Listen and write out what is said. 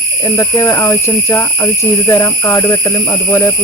എന്തൊക്കെ ആവശ്യം വെച്ചാൽ അത് ചെയ്തു തരാം. കാട് വെട്ടലും അതുപോലെ.